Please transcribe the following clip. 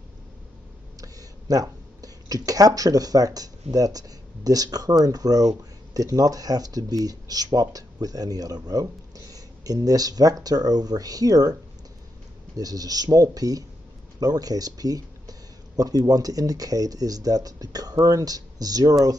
Now, to capture the fact that this current row did not have to be swapped with any other row, in this vector over here, this is a small p, lowercase p, what we want to indicate is that the current 0th